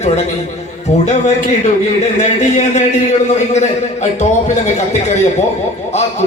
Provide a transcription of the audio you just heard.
തുടങ്ങി. പുടവ കിടുകിട നടിയ നടികളൊന്നും ഇങ്ങനെ ആ ടോപ്പിലങ്ങ് കത്തിക്കറിയപ്പോ ആ.